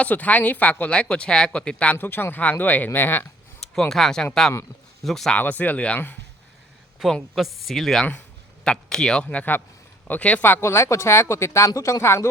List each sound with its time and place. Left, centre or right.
0.0 s speech: centre
3.8 s speech: centre
5.3 s speech: left
7.0 s speech: centre; by 12.3 s left